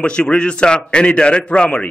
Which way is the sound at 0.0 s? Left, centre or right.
Left.